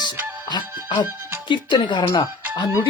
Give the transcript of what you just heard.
ಆ ಕೀರ್ತನೆಗಾರನ ಆ ನುಡಿ.